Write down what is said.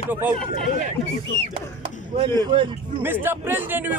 Tofauti. Mr. President, we